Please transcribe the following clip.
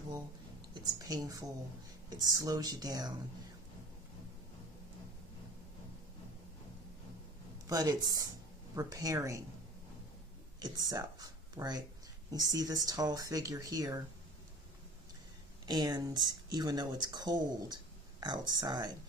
It's painful, it slows you down, but it's repairing itself, right? You see this tall figure here, and even though it's cold outside,